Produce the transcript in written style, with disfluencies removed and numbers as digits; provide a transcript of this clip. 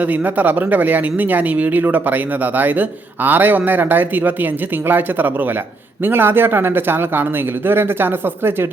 ഇന്നത്തെ റബ്ബറിന്റെ വിലയാണ് ഇന്ന് ഞാൻ ഈ വീഡിയോയിലൂടെ പറയുന്നത്. അതായത് 6/1/2025 തിങ്കളാഴ്ചത്തെ റബ്ബർ വില. നിങ്ങൾ ആദ്യമായിട്ടാണ് എന്റെ ചാനൽ കാണുന്നതെങ്കിൽ ഇതുവരെ എന്റെ ചാനൽ സബ്സ്ക്രൈബ്.